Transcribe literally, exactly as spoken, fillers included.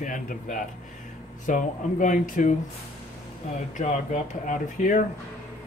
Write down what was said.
End of that. So I'm going to uh, jog up out of here.